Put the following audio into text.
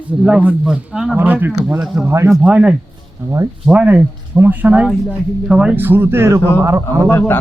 আল্লাহু আকবার। আমার অতিরিক্ত ভয় লাগছে ভাই। না, ভয় নাই, ভাই ভয় নাই, সমস্যা নাই। সবাই শুরুতে এরকম আর আমাদের।